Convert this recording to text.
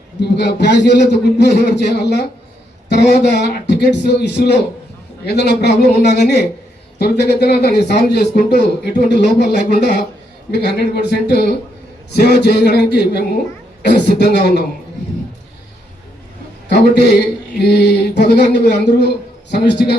ప్యాసింజర్లతో good behaviour చేయాలా. తర్వాత tickets ఇష్యూలో ఏదైనా ప్రాబ్లం ఉన్నా కానీ త్వరితగతిన దాన్ని సాల్వ్ చేసుకుంటూ ఎటువంటి లోపాలు లేకుండా మీకు 100% సేవ చేయడానికి మేము సిద్ధంగా ఉన్నాము. కాబట్టి ఈ పథకాన్ని మీరు అందరూ సమిష్టిగా.